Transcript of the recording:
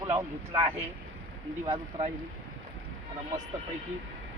लावून धुतला आहे, थंडी वाजत राहिली. आता मस्तपैकी.